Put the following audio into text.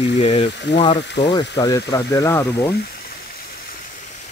Y el cuarto está detrás del árbol.